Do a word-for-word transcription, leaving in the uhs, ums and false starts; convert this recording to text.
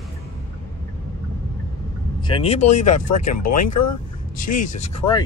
Can you believe that frickin' blinker? Jesus Christ.